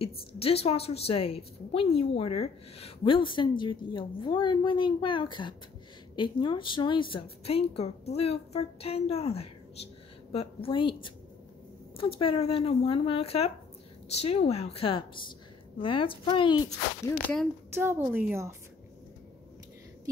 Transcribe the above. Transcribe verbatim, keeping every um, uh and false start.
It's dishwasher safe. When you order, we'll send you the award-winning Wow Cup in your choice of pink or blue for ten dollars. But wait, what's better than a one Wow Cup? Two Wow Cups. That's right, you can double the offer.